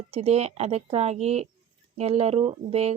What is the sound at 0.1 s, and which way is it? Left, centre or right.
Speech, right.